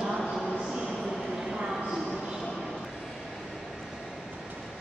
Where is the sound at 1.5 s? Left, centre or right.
Centre.